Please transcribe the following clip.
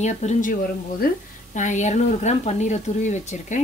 பிரிஞ்சு வரும்போது நான் 200 கிராம் பன்னீரை துருவி வச்சுருக்கேன்.